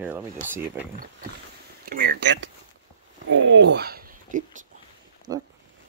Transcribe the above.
Here, let me just see if I can. Come here, Kit. Oh, Kit. Look.